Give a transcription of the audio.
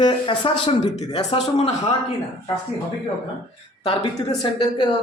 Assertion ভিত্তিতে, assertion মানে হা কি না, কাজটি হবে কি হবে না, তার ভিত্তিতে সেন্টেন্সকে।